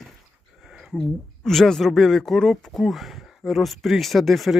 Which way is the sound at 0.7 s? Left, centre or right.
Centre.